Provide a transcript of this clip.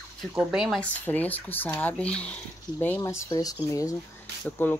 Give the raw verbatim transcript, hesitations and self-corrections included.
Ficou bem mais fresco, sabe? Bem mais fresco mesmo. Eu coloquei.